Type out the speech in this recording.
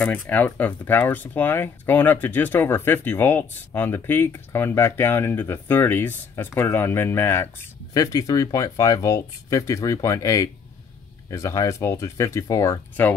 Coming out of the power supply. It's going up to just over 50 volts on the peak, coming back down into the 30s. Let's put it on min-max. 53.5 volts, 53.8 is the highest voltage, 54. So